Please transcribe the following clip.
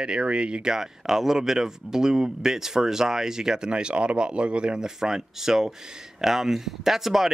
Area. You got a little bit of blue bits for his eyes. You got the nice Autobot logo there in the front. So that's about